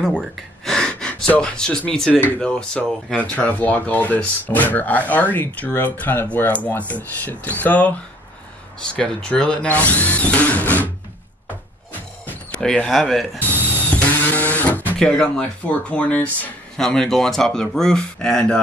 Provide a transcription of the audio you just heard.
Gonna work. So it's just me today though, so I gotta try to vlog all this or whatever. I already drew out kind of where I want the shit to go. Just gotta drill it now. There you have it. Okay, I got my four corners. Now I'm gonna go on top of the roof and